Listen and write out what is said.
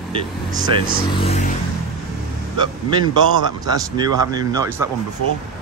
It says. Look, Minbar, that's new. I haven't even noticed that one before.